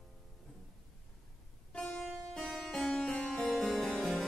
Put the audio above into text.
(no speech)